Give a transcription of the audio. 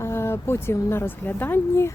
Потім на розгляданні.